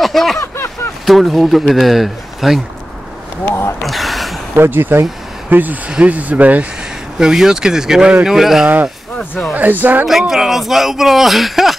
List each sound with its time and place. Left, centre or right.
0.0 s a sound: centre
1.0 s speech: centre
3.4 s speech: left
3.8 s a sound: centre
4.6 s speech: right
5.5 s speech: right
5.9 s speech: right
7.2 s speech: centre
9.2 s speech: left
9.6 s speech: right
10.0 s speech: centre